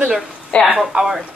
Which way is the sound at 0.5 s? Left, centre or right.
Left.